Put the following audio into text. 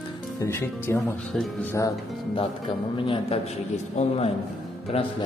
Решить тему с задатком. У меня также есть онлайн трансляция.